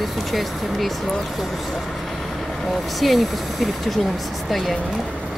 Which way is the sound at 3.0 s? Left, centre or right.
Centre.